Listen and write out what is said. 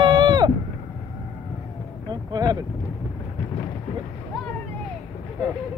Huh? What happened? What? Oh.